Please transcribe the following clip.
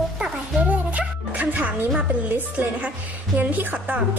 ต่อไปเรื่อยๆนะคะ คำถามนี้มาเป็น list เลยนะคะ งั้นพี่ขอตอบ